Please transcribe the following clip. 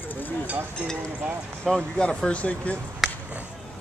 Hospital in a box. Tone, you got a first aid kit?